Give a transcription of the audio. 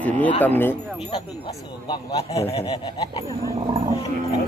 สิมีตำหนิ มีตำหนิว่าสูงบ้างวะ